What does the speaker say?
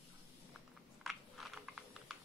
(no speech)